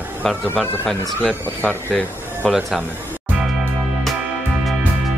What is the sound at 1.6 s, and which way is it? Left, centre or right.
Speech, left.